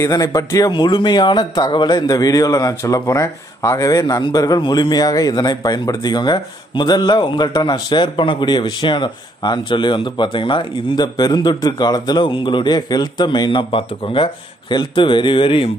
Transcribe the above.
இதனை பற்றிய முழுமையான தகவலை இந்த வீடியோவில் நான் சொல்ல போகிறேன். ஆகவே நண்பர்கள் முழுமையாக இதனை பயன்படுத்திக்கோங்க. முதல்ல உங்கள்கிட்ட நான் ஷேர் பண்ணக்கூடிய விஷயம் சொல்லி வந்து பார்த்தீங்கன்னா, இந்த பெருந்தொற்று காலத்தில் உங்களுடைய ஹெல்த்தை மெயினாக பார்த்துக்கோங்க. Health very very.